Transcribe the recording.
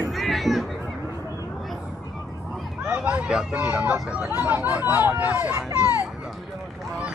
Quédate mirando hacia allá que no vaya a irse a.